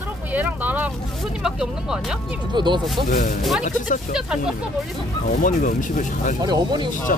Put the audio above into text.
얘랑 나랑 교수님밖에 없는 거 아니야? 그거 너가 샀어? 네. 같이 아니 근데 샀죠. 진짜 잘 썼어 멀리서. 어머니가 음식을 잘하셔서. 아니 어머니 진짜.